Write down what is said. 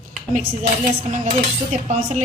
Mixie జార్లో వేసుకున్నాం కదా, ఎక్కువ తిప్పవసరం.